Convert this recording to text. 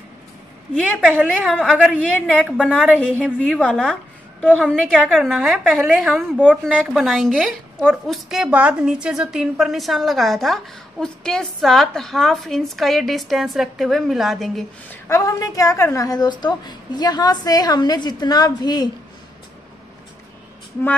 ये पहले हम अगर ये नेक बना रहे हैं वी वाला, तो हमने क्या करना है, पहले हम बोट नेक बनाएंगे और उसके बाद नीचे जो 3 पर निशान लगाया था उसके साथ हाफ इंच का ये डिस्टेंस रखते हुए मिला देंगे। अब हमने क्या करना है दोस्तों, यहाँ से हमने जितना भी